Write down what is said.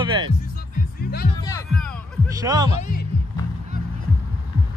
Velho. Chama.